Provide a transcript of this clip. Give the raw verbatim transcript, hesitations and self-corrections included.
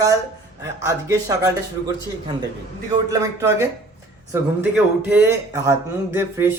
আজকের সকালটা শুরু করছি এখান থেকে। ঘুম থেকে উঠলাম একটু আগে। সো ঘুম থেকে উঠে হাত মুখ দিয়ে ফ্রেশ।